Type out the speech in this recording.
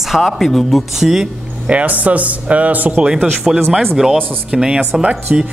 Rápido do que essas suculentas de folhas mais grossas, que nem essa daqui.